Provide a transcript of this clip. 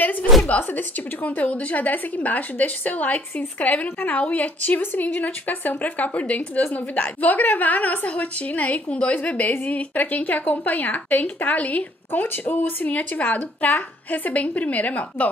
Se você gosta desse tipo de conteúdo, já desce aqui embaixo, deixa o seu like, se inscreve no canal e ativa o sininho de notificação pra ficar por dentro das novidades. Vou gravar a nossa rotina aí com dois bebês e pra quem quer acompanhar, tem que estar ali com o sininho ativado pra receber em primeira mão. Bom,